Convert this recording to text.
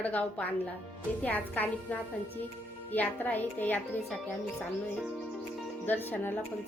वडगाव पानला येथे आज कानिफनाथांची यात्रा आहे. त्या यात्रेसाठी आम्ही चाललो आहे दर्शनाला पण.